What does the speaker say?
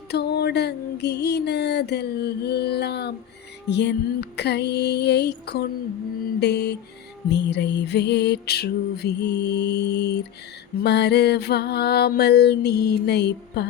தொடங்கினதெல்லாம் என் கையை கொண்டே நிறைவேற்றுவீர். மறவாமல் நினைப்ப.